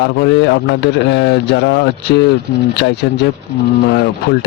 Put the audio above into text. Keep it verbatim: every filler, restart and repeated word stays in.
তারপরে আপনাদের যারা হচ্ছে চাইছেন যে ফুল।